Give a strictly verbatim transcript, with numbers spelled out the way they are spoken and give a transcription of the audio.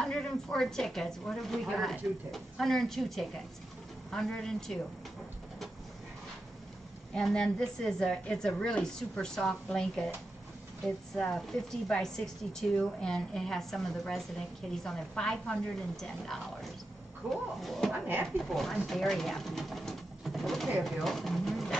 Hundred and four tickets. What have we got? Hundred and two tickets. Hundred and two tickets. Hundred and two. And then this is a, it's a really super soft blanket. It's uh, fifty by sixty-two, and it has some of the resident kitties on there. Five hundred and ten dollars. Cool. I'm happy for it. I'm very happy. That'll pay a bill. Mm-hmm.